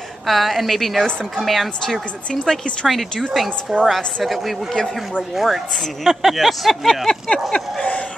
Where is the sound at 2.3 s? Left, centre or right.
Centre.